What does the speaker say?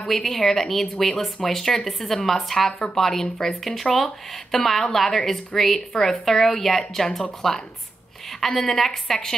Wavy hair that needs weightless moisture, this is a must-have for body and frizz control. The mild lather is great for a thorough yet gentle cleanse. And then the next section